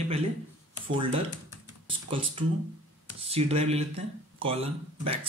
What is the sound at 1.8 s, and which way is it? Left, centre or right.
Speech, centre.